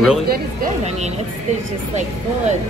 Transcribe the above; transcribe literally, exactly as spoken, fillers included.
Really? It's good, it's good. I mean, it's, it's just like full of